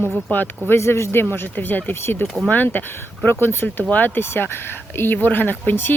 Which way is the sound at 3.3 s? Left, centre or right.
Left.